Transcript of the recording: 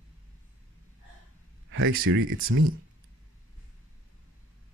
Hey Siri, it's me.